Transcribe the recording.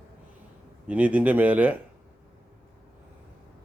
ഇനി ഇതിന്റെ മേലെ.